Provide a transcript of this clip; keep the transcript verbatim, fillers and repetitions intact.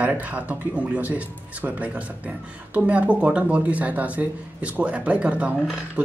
Direct हाथों की उंगलियों से इसको अप्लाई कर सकते हैं। तो मैं आपको कॉटन बॉल की सहायता से इसको अप्लाई करता हूँ। तो।